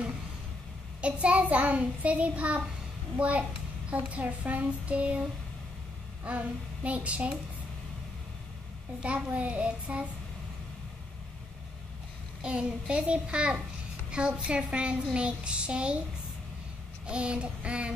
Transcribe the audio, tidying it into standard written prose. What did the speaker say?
It says, FizzyPop, what helps her friends do? Make shakes. Is that what it says? And FizzyPop helps her friends make shakes. And